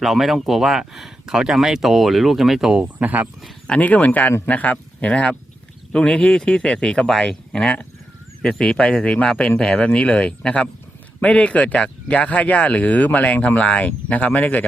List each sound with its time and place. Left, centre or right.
0.0 s speech: centre
3.0 s speech: right
3.7 s speech: left